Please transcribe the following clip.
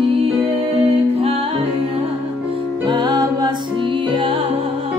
Ekhaya Baba.